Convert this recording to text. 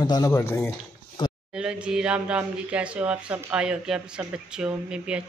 दाना भर देंगे। हेलो जी, राम राम जी, कैसे हो आप सब? आए हो कि आप सब अच्छे हो? मैं भी।